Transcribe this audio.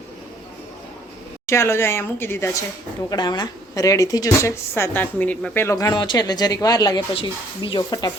ચાલો, જો અહીંયા મૂકી દીધા છે ઢોકળા, હમણાં રેડી થઈ જશે 7-8 મિનિટમાં. પેલો ઘણો છે એટલે જરીક વાર લાગે, પછી બીજો ફટાફટ.